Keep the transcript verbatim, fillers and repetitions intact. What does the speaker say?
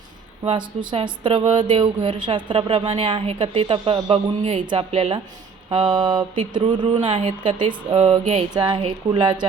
वास्तुशास्त्र व देवघर शास्त्राप्रमाणे आहे का ते तपा बघून घ्यायचं आपल्याला. पितृऋण आहेत का ते घ्यायचं आहे. कुलाचार.